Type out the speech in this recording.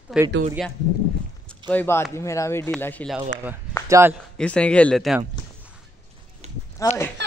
फिर टूट गया। कोई बात नहीं, मेरा भी ढीला शीला हुआ हुआ। चल इसमें खेल लेते हैं हम।